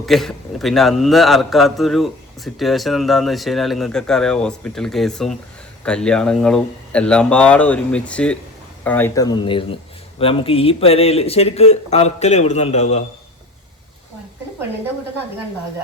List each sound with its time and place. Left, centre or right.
0.0 s a man's voice: centre; by 13.1 s left